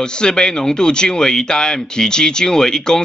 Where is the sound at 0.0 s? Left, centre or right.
Left.